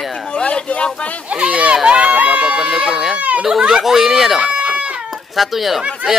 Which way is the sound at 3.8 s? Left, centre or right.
Centre.